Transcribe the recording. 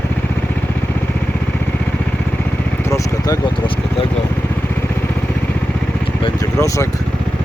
Troszkę tego, troszkę tego. Będzie groszek.